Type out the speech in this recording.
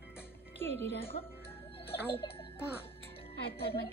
के हेरिरहेको? iPad. आइप्याडमा।